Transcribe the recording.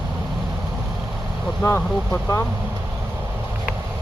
Одна група там.